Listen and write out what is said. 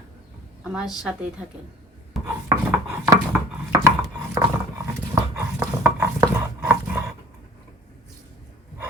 আমার সাথেই থাকেন।